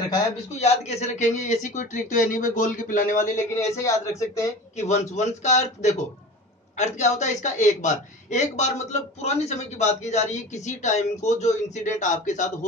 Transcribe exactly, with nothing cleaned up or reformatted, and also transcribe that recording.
रखा है। अब इसको याद कैसे रखेंगे, ऐसी कोई ट्रिक तो है नहीं भाई गोल के पिलाने वाले, लेकिन ऐसे याद रख सकते हैं कि वंस, वंस का अर्थ देखो, अर्थ क्या होता है इसका, एक बार। एक बार मतलब पुराने समय की बात की जा रही है, किसी टाइम को जो इंसिडेंट आपके साथ हो।